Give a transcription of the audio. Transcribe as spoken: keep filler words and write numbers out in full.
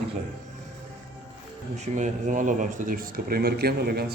Klej. Musimy zamalować tutaj wszystko primerkiem elegancko.